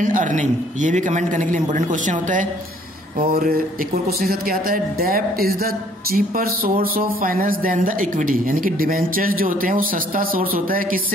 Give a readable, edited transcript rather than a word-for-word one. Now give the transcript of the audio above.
Earning, ये भी comment करने के लिए इंपॉर्टेंट क्वेश्चन होता है। और एक और क्वेश्चन के साथ क्या आता है, डेप्ट is the cheaper source of finance than the equity, यानी कि डिबेंचर्स जो होते हैं वो सस्ता सोर्स होता है किससे?